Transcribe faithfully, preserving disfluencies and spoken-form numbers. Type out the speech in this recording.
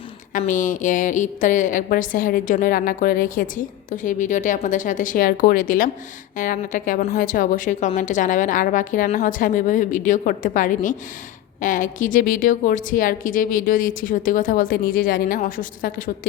আমি ইফতারে একবারে সেহরির জন্য রান্না করে রেখেছি, তো সেই ভিডিওটি আপনাদের সাথে শেয়ার করে দিলাম। রান্নাটা কেমন হয়েছে অবশ্যই কমেন্টে জানাবেন। আর বাকি রান্না হচ্ছে আমি এভাবে ভিডিও করতে পারিনি, কী যে ভিডিও করছি আর কী যে ভিডিও দিচ্ছি সত্যি কথা বলতে নিজে জানি না। অসুস্থ থাকলে সত্যি।